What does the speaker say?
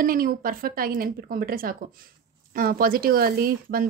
ನೀವು ಪರ್ಫೆಕ್ಟಾಗಿ ನೆನ್ಪಿಟ್ಕೊಂಡ್ಬಿಟ್ರೆ ಸಾಕು. ಪಾಸಿಟಿವ್ ಅಲ್ಲಿ ಬಂದು.